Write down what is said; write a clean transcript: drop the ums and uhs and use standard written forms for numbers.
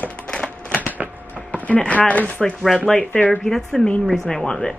And it has like red light therapy. That's the main reason I wanted it.